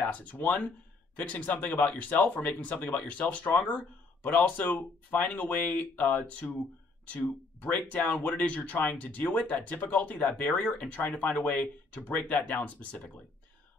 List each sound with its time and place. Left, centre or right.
0.0 s speech: centre